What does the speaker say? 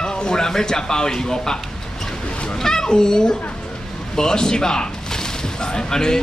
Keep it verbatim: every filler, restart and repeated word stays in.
有人欲食鲍鱼五百，有，无是吧？来，按呢。